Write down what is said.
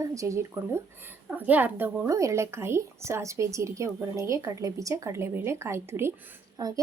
ಜಜ್ಜಿಟ್ಕೊಂಡು, ಹಾಗೆ ಅರ್ಧ ಹೋಳು ಎಳೆಕಾಯಿ, ಸಾಸಿವೆ, ಜೀರಿಗೆ ಒಗ್ಗರಣೆಗೆ, ಕಡಲೆ ಬೀಜ, ಕಡಲೆಬೇಳೆ, ಕಾಯಿ ತುರಿ, ಹಾಗೆ.